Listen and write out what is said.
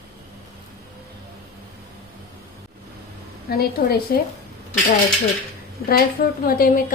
आणि थोडेसे ड्रायफ्रूट. ड्रायफ्रूटमध्ये मी